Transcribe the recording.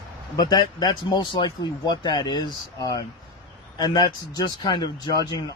But that's most likely what that is. And that's just kind of judging